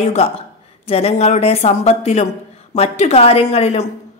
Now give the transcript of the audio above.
ജനങ്ങളുടെ സമ്പത്തിലും മറ്റു കാര്യങ്ങളിലും.